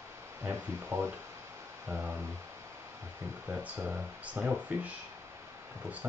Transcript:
Amphipod. I think that's a snailfish, a couple of